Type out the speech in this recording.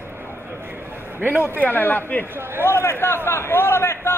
Minuutti jäljellä. Polvet takaa, polvet.